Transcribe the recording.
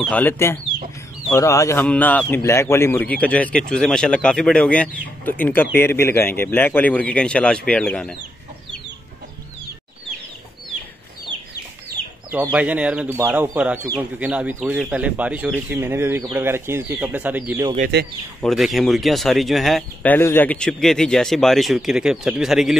उठा लेते हैं। और आज हम ना अपनी ब्लैक वाली मुर्गी का जो है, इसके चूज़े माशाल्लाह काफ़ी बड़े हो गए हैं, तो इनका पेड़ भी लगाएंगे। ब्लैक वाली मुर्गी का इंशाल्लाह आज पेड़ लगाना है। तो अब भाईजान यार मैं दोबारा ऊपर आ चुका हूँ, क्योंकि ना अभी थोड़ी देर पहले बारिश हो रही थी, मैंने भी अभी कपड़े वगैरह चेंज किए, कपड़े सारे गीले हो गए थे। और देखें मुर्गियाँ सारी जो हैं पहले तो जाके छिप गई थी, जैसे बारिश रुकी देखें छत भी सारी गीली।